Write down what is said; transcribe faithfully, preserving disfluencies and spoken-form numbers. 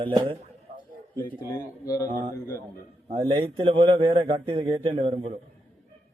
അല്ലാതെ ലെയ്ത്തിൽ വേറെ കട്ട് ചെയ്ത് കയറ്റേണ്ടി വരും. ലെയ്ത്തിൽ പോലെ വേറെ കട്ട് ചെയ്ത് കയറ്റേണ്ടി വരും പോലും.